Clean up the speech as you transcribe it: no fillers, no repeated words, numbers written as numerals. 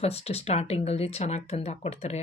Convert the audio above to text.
First ಸ್ಟಾರ್ಟಿಂಗಲ್ಲಿ ಚೆನ್ನಾಗಿ ತಂದು ಹಾಕ್ಕೊಡ್ತಾರೆ.